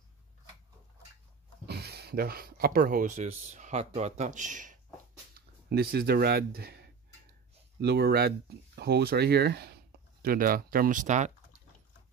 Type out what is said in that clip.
The upper hose is hot to attach. This is the lower rad hose right here to the thermostat.